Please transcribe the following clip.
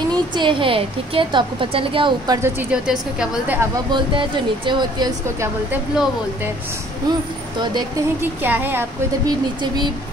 नीचे है, ठीक है। तो आपको पता चल गया, ऊपर जो चीज़ें होती है उसको क्या बोलते हैं, अबव बोलते हैं, जो नीचे होती है उसको क्या बोलते हैं, बिलो बोलते हैं। तो देखते हैं कि क्या है। आपको इधर भी नीचे भी।